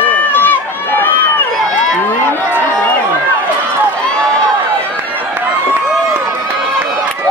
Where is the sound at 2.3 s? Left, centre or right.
Left.